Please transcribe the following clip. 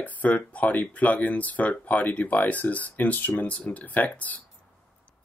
Third-party plugins, third-party devices, instruments and effects.